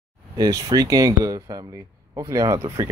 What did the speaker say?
It's freaking good, family. Hopefully I don't have to freaking